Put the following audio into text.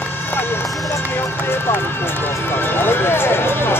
Musimy na piejąka jebany, kurwa. Ale nie!